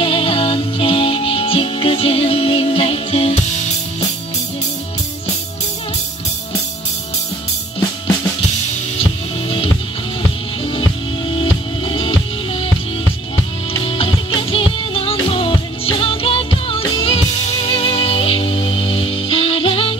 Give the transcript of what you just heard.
어느새 짓궂은 네 말투. 언제까지 넌 모른 척할 거니? 사랑.